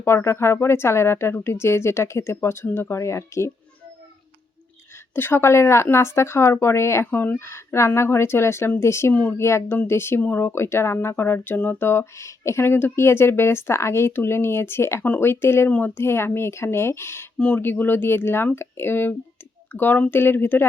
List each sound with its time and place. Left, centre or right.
0.0 s speech: left
5.1 s speech: left
7.1 s speech: left
17.3 s speech: centre
17.6 s speech: left